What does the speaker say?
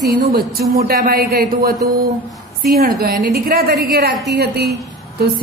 સિંહનું બચ્ચું મોટા ભાઈ કહેતું હતું. સિંહણ તો એને દીકરા તરીકે રાખતી હતી. તો.